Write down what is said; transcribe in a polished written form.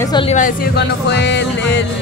Eso le iba a decir cuando fue el